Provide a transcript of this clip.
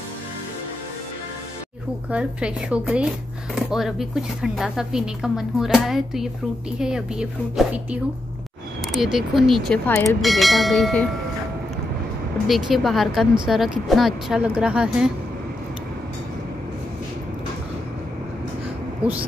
हूँ घर फ्रेश हो गई और अभी कुछ ठंडा सा पीने का मन हो रहा है, तो ये फ्रूटी है, अभी ये फ्रूटी पीती हूँ। ये देखो नीचे फायर ब्रिगेड आ गई है और देखिए बाहर का नज़ारा कितना अच्छा लग रहा है। उस।